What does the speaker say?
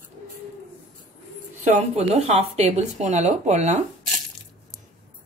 சோம்பு வந்து ஒரு half table spoon அளவு போடலாம்.